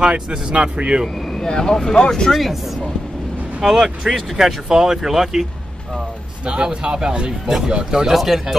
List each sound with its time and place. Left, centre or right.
0.0 s speech: right
1.3 s speech: centre
3.6 s speech: centre
6.4 s speech: right
8.1 s speech: centre